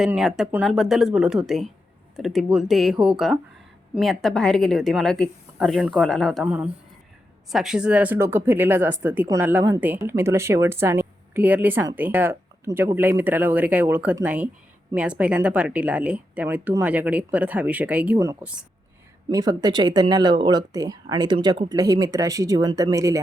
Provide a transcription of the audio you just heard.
त्यांनी आत्ता कुणालबद्दलच बोलत होते. तर ती बोलते, हो का, मी आत्ता बाहेर गेले होते, मला एक अर्जंट कॉल आला होता म्हणून. साक्षीचं जरासं डोकं फिरलेलंच असतं. ती कुणाला म्हणते, मी तुला शेवटचं आणि क्लिअरली सांगते, तुमच्या कुठल्याही मित्राला वगैरे काही ओळखत नाही. मी आज पहिल्यांदा पार्टीला आले, त्यामुळे तू माझ्याकडे परत हा विषय काही घेऊ नकोस. मी फक्त चैतन्याला ओळखते आणि तुमच्या कुठल्याही मित्राशी जिवंत मेलेल्या.